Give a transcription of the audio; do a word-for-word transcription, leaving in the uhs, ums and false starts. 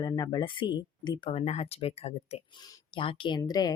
ಬಳಸಿ ದೀಪವನ್ನು ಹಚ್ಚಬೇಕಾಗುತ್ತೆ. ಯಾಕೆ ಅಂದರೆ.